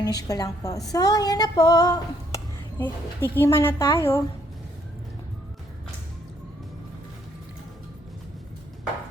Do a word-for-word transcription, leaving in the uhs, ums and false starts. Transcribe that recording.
Garnish ko lang po. So, ayan na po. Eh, tikiman na tayo.